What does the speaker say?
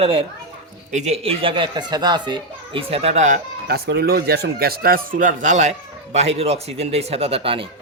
এই যে এই জায়গায় একটা সেদা আছে, এই সেদাটা কাজ করিল যেসব গ্যাসটা চুলার জ্বালায় বাহিরের অক্সিজেনটা এই সেদাটা টানে।